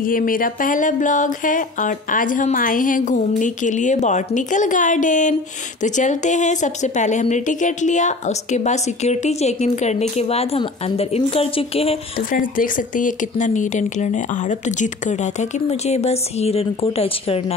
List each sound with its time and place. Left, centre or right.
0.0 s speech: left
12.3 s speech: left